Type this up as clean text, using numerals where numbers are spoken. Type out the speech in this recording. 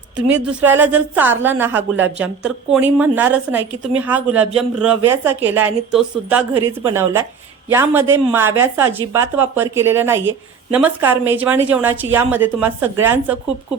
तुम्ही दुसऱ्याला जर चारला ना हा गुलाबजाम तर कोणी म्हणणारच नाही की तुम्ही हा गुलाबजाम रव्याचा केला आणि तो सुद्धा घरीच बनवलाय. यामध्ये माव्याचा अजिबात वापर केलेला नाहीये. नमस्कार, मेजवानी जेवणाची यामध्ये तुम्हा सगळ्यांचं खूप खूप.